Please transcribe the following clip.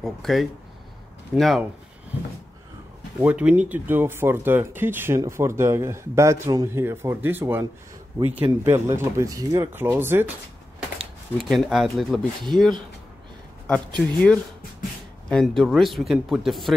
Okay, now what we need to do for the kitchen, for the bathroom here, for this one, we can build a little bit here, close it. We can add a little bit here, up to here, and the rest we can put the fridge.